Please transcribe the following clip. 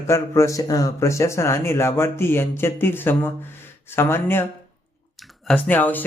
सरकार, प्रशासन आणि लाभार्थी यांच्यातील सामान्य असणे आवश्यक.